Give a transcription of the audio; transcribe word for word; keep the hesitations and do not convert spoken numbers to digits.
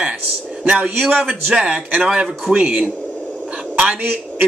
Yes. Now you have a jack and I have a queen. I need.